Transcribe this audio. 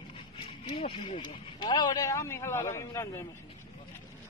আরে ওটা আমি খেলাম ইমরান ভাই।